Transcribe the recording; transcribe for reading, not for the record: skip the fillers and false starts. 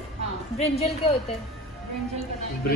हाँ। ब्रिंजल क्या होता है? ब्रिंजल।